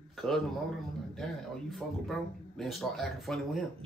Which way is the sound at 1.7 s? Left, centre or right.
Centre.